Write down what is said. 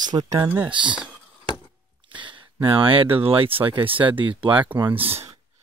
Slipped on this. Now I added the lights, like I said, these black ones.